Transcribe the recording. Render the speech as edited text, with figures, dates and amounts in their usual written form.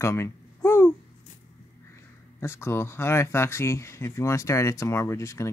Coming. Woo! That's cool. Alright, Foxy. If you want to stare at it some more, we're just gonna